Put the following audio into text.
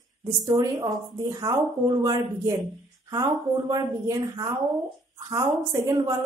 The story of the how Cold War began, how Cold War began, how Second World.